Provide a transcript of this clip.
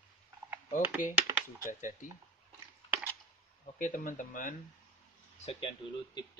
Oke, sudah jadi. Oke teman-teman, sekian dulu tips.